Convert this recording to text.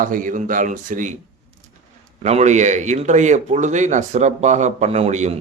இருந்தாலும் சரி, நம்முடைய இன்றைய பொழுதை நான் சிறப்பாக பண்ண முடியும்.